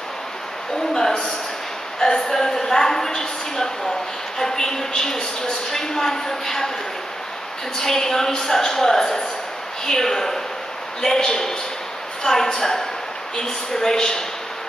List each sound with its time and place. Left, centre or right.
0.9 s a sound: centre
5.7 s a woman's voice: centre
7.8 s a woman's voice: centre